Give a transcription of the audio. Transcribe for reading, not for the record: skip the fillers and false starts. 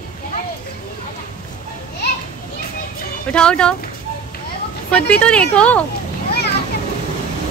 उठाओ उठाओ, खुद भी तो देखो।